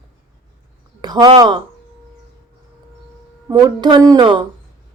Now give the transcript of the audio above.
ঢ মূর্ধন্য।